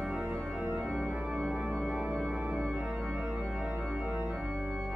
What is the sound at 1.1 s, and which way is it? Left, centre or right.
Organ, centre.